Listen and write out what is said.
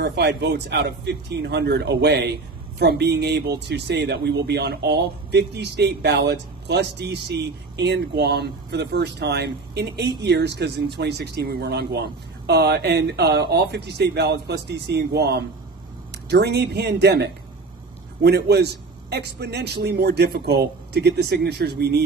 Verified votes out of 1,500 away from being able to say that we will be on all 50 state ballots plus DC and Guam for the first time in 8 years, because in 2016 we weren't on Guam, and all 50 state ballots plus DC and Guam during a pandemic when it was exponentially more difficult to get the signatures we need.